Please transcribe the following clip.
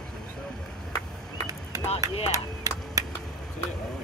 Not yet. That's it.